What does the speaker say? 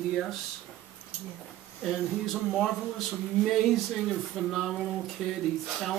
EDS. Yeah. And he's a marvelous, amazing, and phenomenal kid. He's talented.